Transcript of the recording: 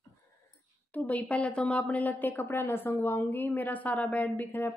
तो भाई पहले तो मैं अपने लत्ते कपड़ा ना संगवाऊंगी, मेरा सारा बेड बिखरा।